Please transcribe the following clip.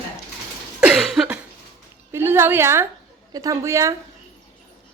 पिल्लू, जाऊया की थांबूया?